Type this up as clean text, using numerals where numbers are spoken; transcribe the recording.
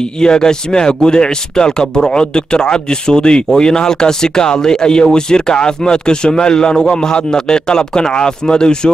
Iyo agaasimaha guud ee cisbitaalka Burco, Doctor Cabdi Suudi, oo iyana halkaasi ka hadlay, ayaa wasiirka caafimaadka Somaliland uga mahadnaqay qalabkan caafimaad uu soo.